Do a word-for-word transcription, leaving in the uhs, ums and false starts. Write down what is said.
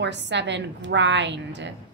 seven grind.